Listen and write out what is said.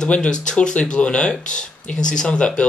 The window's totally blown out. You can see some of that building.